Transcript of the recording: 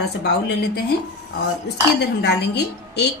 सा बाउल ले लेते हैं और उसके अंदर हम डालेंगे 1